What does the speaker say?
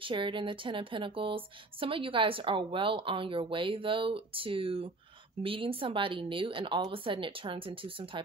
Chariot and the Ten of Pentacles. Some of you guys are well on your way, though, to meeting somebody new, and all of a sudden it turns into some type